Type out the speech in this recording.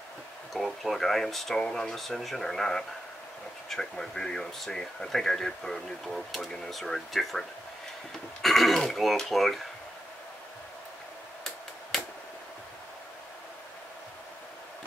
Glow plug I installed on this engine or not. I'll have to check my video and see. I think I did put a new glow plug in this, or a different glow plug.